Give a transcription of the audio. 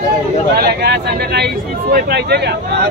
काय संध्याकाळी सोय पाहिजे का?